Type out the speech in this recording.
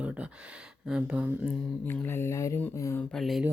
കേട്ടോ. അപ്പം ഞങ്ങളെല്ലാവരും പള്ളിയിലും.